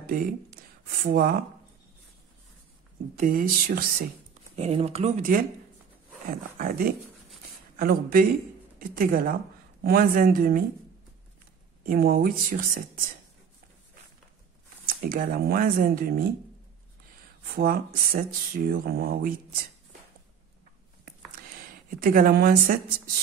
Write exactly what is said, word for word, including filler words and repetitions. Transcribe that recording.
B fois D sur C, يعني المقلوب ديال هذا هادي. Alors B est égal à moins un demi et moins huit sur sept égale à moins un demi fois sept sur moins huit est égal à moins sept.